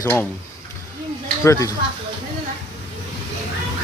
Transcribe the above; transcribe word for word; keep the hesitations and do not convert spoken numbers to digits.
Pwede.